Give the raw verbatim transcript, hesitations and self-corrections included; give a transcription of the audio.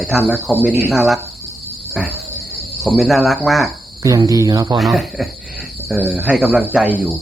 ท่านนะคอมเมนต์น่ารักอ่ะคอมเมนต์น่ารักมาก ก็ยังดีอยู่เนาะพ่อเนาะ เออให้กำลังใจอยู่